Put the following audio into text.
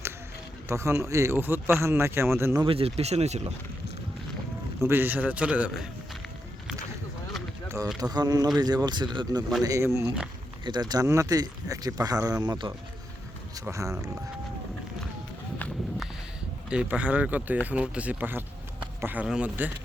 তখন এই উহুদ পাহাড় নাকি আমাদের নবীজির পিছনে ছিল, নবীজির সাথে চলে যাবে। তো তখন নবীজি বলছিল, মানে এটা জান্নাতি একটি পাহাড়ের মতো। সুবহানাল্লাহ। এই পাহাড়ের কত এখন উঠতেছি পাহাড়ের মধ্যে।